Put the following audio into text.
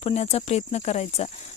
वापरण्याचा प्रयत्न करायचा.